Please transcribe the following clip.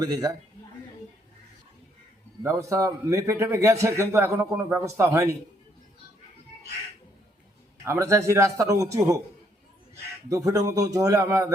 বেঁধে যায়। ব্যবস্থা মেপে টেপে গেছে, কিন্তু এখনো কোনো ব্যবস্থা হয়নি। আমরা চাইছি রাস্তাটা উঁচু হোক, 2 ফুটের মতো উঁচু হলে আমাদের।